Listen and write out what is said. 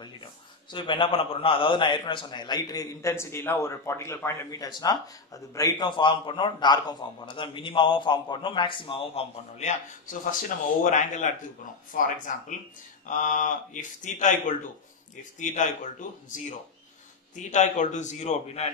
எழுதிட்டோம். ஸோ இப்போ என்ன பண்ண போறோம்னா, அதாவது நான் ஏற்கனவே சொன்னேன், லைட் இன்டென்சிட்டிலாம் ஒரு பர்டிகுலர் பாயிண்ட்ல மீட் ஆச்சுன்னா அது பிரைட்டும் ஃபார்ம் பண்ணும், டார்க்கும் ஃபார்ம் பண்ணும். அதான் மினிமாவும் ஃபார்ம் பண்ணும், மேக்ஸிமாவும் ஃபார்ம் பண்ணும் இல்லையா? ஸோ ஃபர்ஸ்ட் நம்ம ஒவ்வொரு ஆங்கிள் எடுத்துக்க போறோம். For example, if theta equal to 0, theta equal to 0 அப்படின்னா.